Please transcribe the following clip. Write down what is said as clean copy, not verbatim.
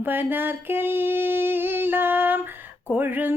கொழுந்தனார்க்கெல்லாம்.